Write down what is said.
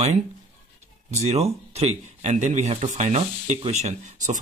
0.03, and then we have to find out equation. So